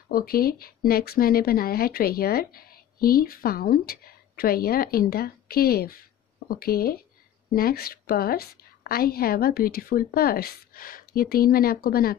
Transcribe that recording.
Okay, next मैंने बनाया है treasure, he found treasure in the cave. Okay, next purse, I have a beautiful purse. ये तीन मैंने आपको बना।